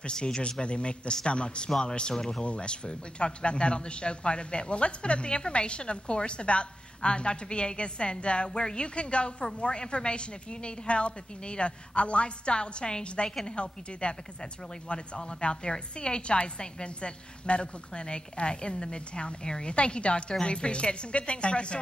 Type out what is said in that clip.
Procedures where they make the stomach smaller so it'll hold less food. We've talked about that on the show quite a bit. Well, let's put up the information, of course, about Dr. Villegas and where you can go for more information if you need help, if you need a lifestyle change, they can help you do that because that's really what it's all about there at CHI St. Vincent Medical Clinic in the Midtown area. Thank you, Doctor. We appreciate it. Some good things for us to